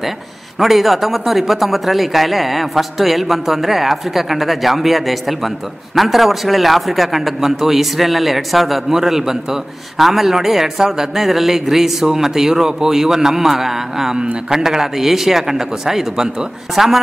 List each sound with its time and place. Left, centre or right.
0.6 s a man's voice: centre